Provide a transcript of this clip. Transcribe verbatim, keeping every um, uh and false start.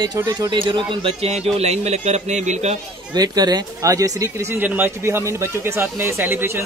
छोटे छोटे जरूरतमंद बच्चे हैं जो लाइन में लगकर अपने मील का वेट कर रहे हैं। आज श्री कृष्ण जन्माष्टमी हम इन बच्चों के साथ में सेलिब्रेशन।